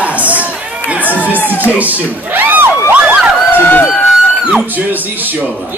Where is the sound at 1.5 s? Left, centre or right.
Right.